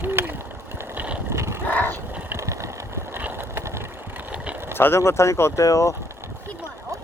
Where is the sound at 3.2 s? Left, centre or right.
Right.